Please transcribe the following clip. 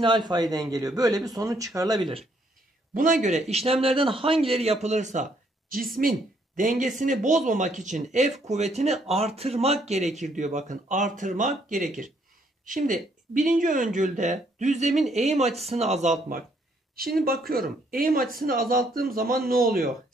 Alfayı dengeliyor. Böyle bir sonuç çıkarılabilir. Buna göre işlemlerden hangileri yapılırsa cismin dengesini bozmamak için F kuvvetini artırmak gerekir diyor. Bakın, artırmak gerekir. Şimdi birinci öncülde düzlemin eğim açısını azaltmak. Şimdi bakıyorum, eğim açısını azalttığım zaman ne oluyor?